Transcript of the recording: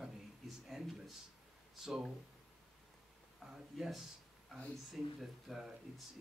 Is endless. So, yes, I think that it's.